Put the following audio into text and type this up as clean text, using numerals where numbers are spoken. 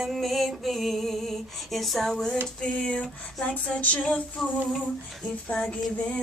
Me be. Yes, I would feel like such a fool if I give in.